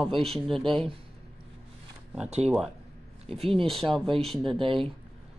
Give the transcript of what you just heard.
Salvation today, I tell you what, if you need salvation today,